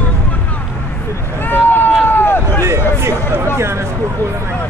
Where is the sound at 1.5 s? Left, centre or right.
Left.